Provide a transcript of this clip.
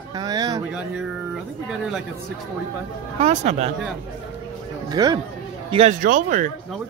Oh, yeah. So we got here, I think we got here like at 6:45. Oh, that's not bad. Yeah. Good. You guys drove or? No, we